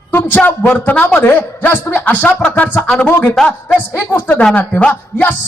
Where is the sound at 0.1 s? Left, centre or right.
Left.